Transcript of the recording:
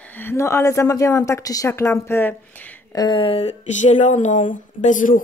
No ale zamawiałam tak czy siak lampę zieloną bez ruchu.